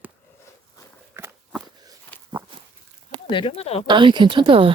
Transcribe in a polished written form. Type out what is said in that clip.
한번 내려놔라. 아이, 괜찮다.